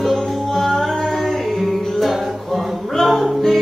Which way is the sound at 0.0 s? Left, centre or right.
Centre.